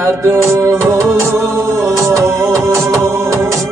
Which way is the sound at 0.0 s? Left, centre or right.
Right.